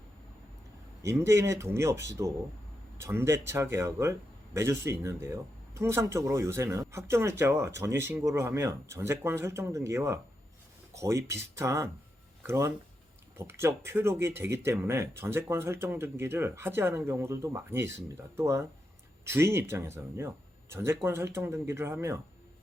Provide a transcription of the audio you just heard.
임대인의 동의 없이도 전대차 계약을 맺을 수 있는데요. 통상적으로 요새는 확정일자와 전입신고를 하면 전세권 설정 등기와 거의 비슷한 그런 법적 효력이 되기 때문에 전세권 설정 등기를 하지 않은 경우들도 많이 있습니다. 또한 주인 입장에서는요, 전세권 설정 등기를 하면